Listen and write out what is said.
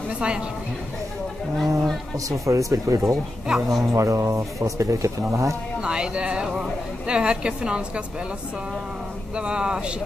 Med seier. Og så får dere spille på Ullevål. Hvordan var det å få spille cupfinale her? Nei, det er jo her cupfinalen skal spilles, så det var.